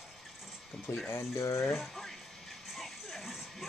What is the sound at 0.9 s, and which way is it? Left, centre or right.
Speech, left.